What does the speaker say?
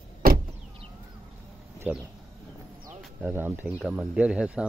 चलो, राम सिंह का मंदिर है सामने।